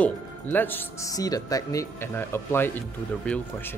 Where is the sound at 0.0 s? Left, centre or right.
Centre.